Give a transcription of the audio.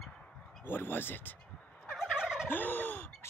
What was it?